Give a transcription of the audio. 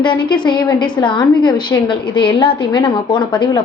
இந்த அன்னைக்கு செய்ய வேண்டிய சில ஆன்மீக விஷயங்கள் இது எல்லாத்தையுமே நம்ம போன பதிவில்.